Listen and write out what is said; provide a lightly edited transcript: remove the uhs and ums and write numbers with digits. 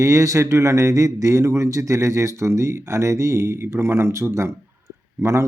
ఏ ఏ schedule అనేది దేని గురించి తెలియజేస్తుంది అనేది ఇప్పుడు మనం చూద్దాం. మనం.